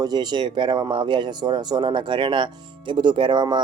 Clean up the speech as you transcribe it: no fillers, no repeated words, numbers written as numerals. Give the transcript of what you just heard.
જે છે પહેરવામાં આવ્યા છે, સોનાના ઘરેણાં તે બધું પહેરવામાં.